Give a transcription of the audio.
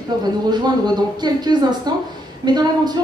Va nous rejoindre dans quelques instants. Mais dans l'aventure.